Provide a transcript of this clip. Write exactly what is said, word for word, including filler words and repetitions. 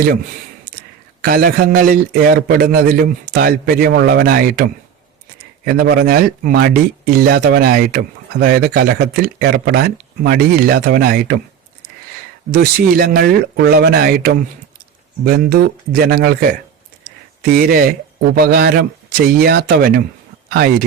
കലഹങ്ങളിൽ ഏർപ്പെടുന്നതിലും താല്പര്യമുള്ളവനായിട്ടും, എന്ന് പറഞ്ഞാൽ മടി ഇല്ലാത്തവനായിട്ടും, അതായത് കലഹത്തിൽ ഏർപ്പെടാൻ മടിയില്ലാത്തവനായിട്ടും ദുശീലങ്ങൾ ഉള്ളവനായിട്ടും ബന്ധുജനങ്ങൾക്ക് തീരെ ഉപകാരം ചെയ്യാത്തവനും ആയിരിക്കും.